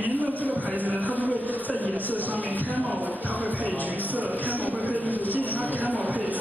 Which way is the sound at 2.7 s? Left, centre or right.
Right.